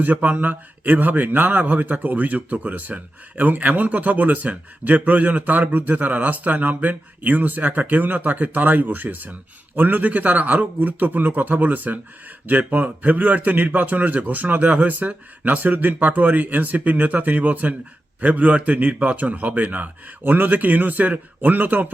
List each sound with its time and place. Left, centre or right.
0.0 s speech: right